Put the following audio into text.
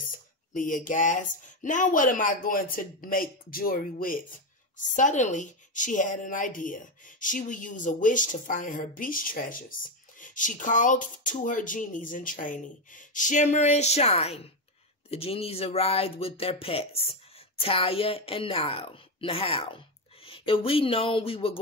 Leah gasped. Now what am I going to make jewelry with? Suddenly, she had an idea. She would use a wish to find her beach treasures. She called to her genies in training. Shimmer and shine. The genies arrived with their pets, Talia and Nahal. If we'd known we were